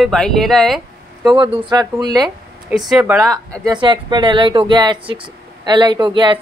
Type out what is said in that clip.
भाई ले रहा है तो वो दूसरा टूल ले, इससे बड़ा, जैसे एक्सपेड एलाइट हो गया, S6 elite हो गया,